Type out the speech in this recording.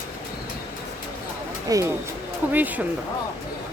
এই খুবই সুন্দর।